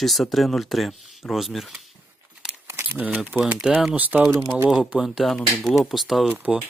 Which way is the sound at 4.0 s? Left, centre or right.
Right.